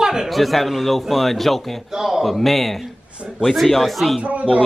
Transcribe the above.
Just having a little fun joking. But man, wait till you all see what